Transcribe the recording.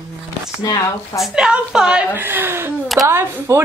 It's now 5:44.